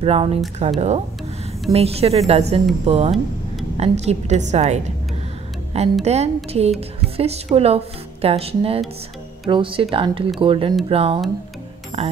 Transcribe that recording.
Brown in color. Make sure it doesn't burn and keep it aside. And then take fistful of cashew nuts, roast it until golden brown.